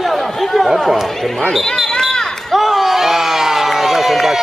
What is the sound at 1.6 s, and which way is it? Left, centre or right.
Speech, centre.